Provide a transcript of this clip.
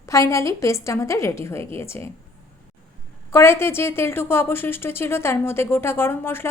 Finally paste আমাদের ready হয়ে গিয়েছে। কড়াইতে যে তেলটুকু অবশিষ্ট ছিল তার মধ্যে গোটা গরম মশলা।